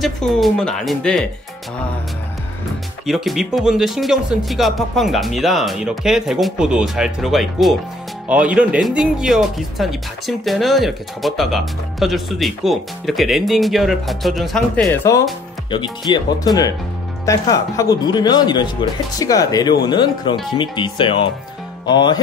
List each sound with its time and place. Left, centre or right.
0.0 s speech: centre
3.1 s speech: centre
16.1 s speech: centre